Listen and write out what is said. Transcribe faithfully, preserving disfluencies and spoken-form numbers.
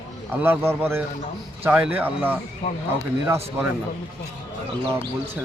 আল্লাহর দরবারে চাইলে আল্লাহ কাউকে নিরাশ করেন না। আল্লাহ বলছেন।